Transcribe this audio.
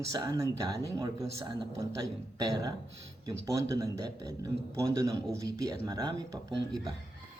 Saan nanggaling or kung saan napunta yung pera, yung pondo ng DepEd, yung pondo ng OVP at marami pa pong iba.